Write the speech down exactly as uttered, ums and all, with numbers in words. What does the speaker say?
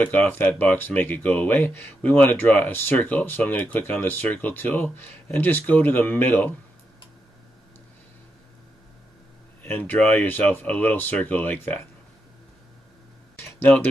Click off that box to make it go away. We want to draw a circle, so I'm going to click on the circle tool and just go to the middle and draw yourself a little circle like that. Now,